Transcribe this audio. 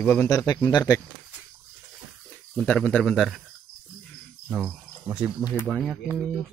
Coba bentar tek, bentar tek. Bentar, bentar, bentar. No, masih banyak ini.